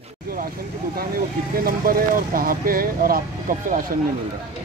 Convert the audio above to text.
जो राशन की दुकान है वो कितने नंबर है और कहाँ पे है और आपको कब से राशन नहीं मिल रहा?